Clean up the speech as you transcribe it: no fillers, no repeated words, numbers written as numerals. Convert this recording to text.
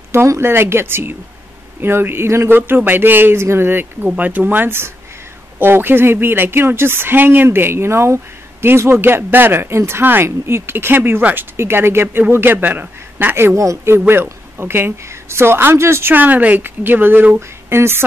Don't let that get to you. You know, you're going to go through by days, you're going to go by through months, or case may be, like, you know, just hang in there, you know. Things will get better in time. It can't be rushed. It will get better. Not it won't, it will. Okay? So I'm just trying to, like, give a little insight.